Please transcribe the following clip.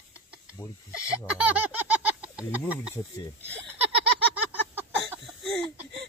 머리 부딪히가. 일부러 부딪혔지?